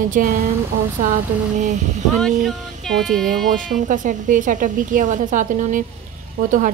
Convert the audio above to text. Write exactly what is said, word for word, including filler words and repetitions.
Jam और साथ उन्होंने हनी, वो चीज़ें, वॉशरूम का सेट भी सेटअप भी किया हुआ था साथ इन्होंने, वो तो हर।